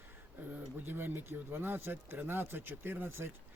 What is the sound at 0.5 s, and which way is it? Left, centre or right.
Speech, right.